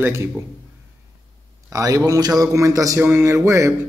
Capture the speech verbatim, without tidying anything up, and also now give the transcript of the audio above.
Equipo. Ahí hubo mucha documentación en el web.